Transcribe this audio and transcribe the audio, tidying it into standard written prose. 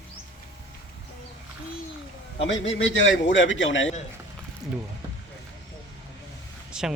เอาไม่เจอไอ้หมูเลยไปเกี่ยวไหน ดู ช่าง